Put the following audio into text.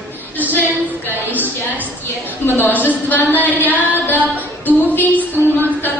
Женское счастье, множество нарядов, туфель, сумок.